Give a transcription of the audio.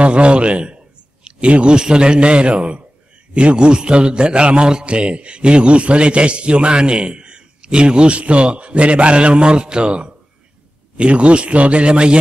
Dell'orrore, il gusto del nero, il gusto della morte, il gusto dei teschi umani, il gusto delle bare del morto, il gusto delle magliette.